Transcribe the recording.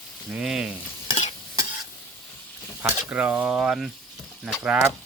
นี่ ผัดก่อนนะครับ